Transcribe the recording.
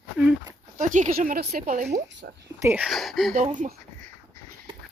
То тільки що ми розсипали мусор Тихо. вдома.